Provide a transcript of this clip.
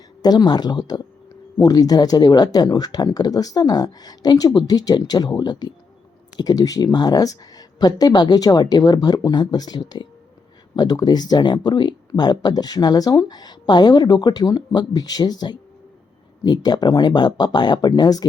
त्याला मारलं होतं. मुरलीधराच्या देवळात ते अनुष्ठान करत असताना त्यांची बुद्धी चंचल होऊ लागली. एके दिवशी महाराज फत्ते बागेच्या वाटेवर भर उन्हात बसले होते. मधुकरीस जाण्यापूर्वी बाळप्पा दर्शनाला जाऊन पायावर डोकं ठेवून मग भिक्षेस जाई. नित्याप्रमाणे बाळप्पा पाया पडण्यास.